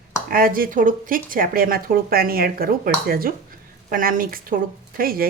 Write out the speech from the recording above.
આ જે થોડુંક થીક છે, આપણે એમાં થોડુંક પાણી એડ કરવું પડશે હજુ, પણ આ મિક્સ થોડુંક થઈ જાય.